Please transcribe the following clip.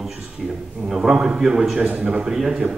В рамках первой части мероприятия.